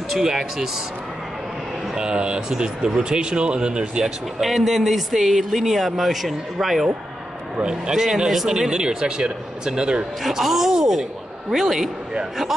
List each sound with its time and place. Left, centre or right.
0.1 s speech: centre
2.0 s speech: right
4.4 s speech: centre
7.6 s speech: centre
10.2 s speech: centre